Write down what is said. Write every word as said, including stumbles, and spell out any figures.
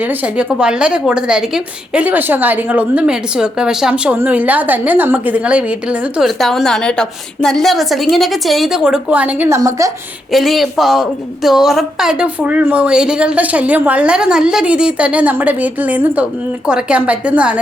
ശല്യമൊക്കെ വളരെ കൂടുതലായിരിക്കും. എലി വിഷവും കാര്യങ്ങളൊന്നും മേടിച്ച് വെക്കുക, വിഷാംശം ഒന്നും ഇല്ലാതെ തന്നെ നമുക്ക് ഇതുങ്ങളെ വീട്ടിൽ നിന്ന് തുരത്താവുന്നതാണ് കേട്ടോ. നല്ല റിസൾട്ട്. ഇങ്ങനെയൊക്കെ ചെയ്ത് കൊടുക്കുവാണെങ്കിൽ നമുക്ക് എലി ഇപ്പോൾ ഉറപ്പായിട്ടും ഫുൾ എലികളുടെ ശല്യം വളരെ നല്ല രീതിയിൽ തന്നെ നമ്മുടെ വീട്ടിൽ നിന്ന് കുറയ്ക്കാൻ പറ്റുന്നതാണ്.